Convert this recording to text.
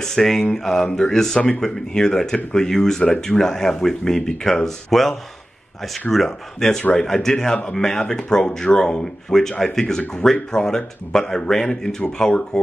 Saying there is some equipment here that I typically use that I do not have with me because, well, I screwed up. That's right, I did have a Mavic Pro drone, which I think is a great product, but I ran it into a power cord.